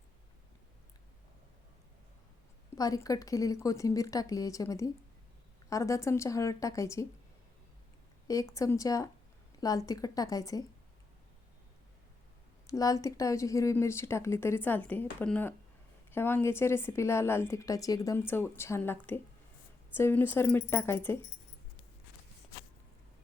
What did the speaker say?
बारीक कट केलेली कोथिंबीर टाकली याच्यामध्ये. अर्धा चमचा हळद टाकायची, 1 चमचा लाल तिखट टाकायचे. लाल तिखटाऐवजी हिरवी मिरची टाकली तरी चालते, पण ह्या वांग्याच्या रेसिपीला लाल तिखटाची एकदम चव छान लागते. चवीनुसार मीठ टाकायचे.